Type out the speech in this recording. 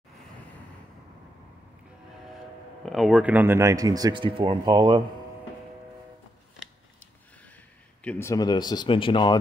Working on the 1964 Impala, getting some of the suspension odds.